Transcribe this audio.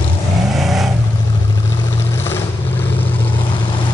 (no speech)